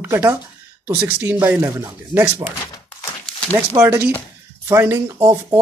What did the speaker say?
कटा तो 16/11 आ गया। नेक्स्ट पार्ट है जी finding of.